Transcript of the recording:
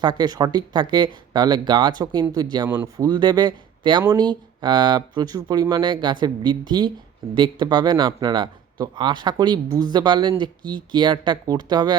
থাকে, সঠিক থাকে, তাহলে গাছও কিন্তু যেমন ফুল দেবে তেমনই প্রচুর পরিমাণে গাছের বৃদ্ধি দেখতে পাবেন আপনারা। তো আশা করি বুঝতে পারলেন যে কী কেয়ারটা করতে হবে।